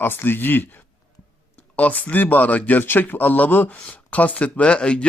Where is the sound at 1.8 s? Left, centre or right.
Left.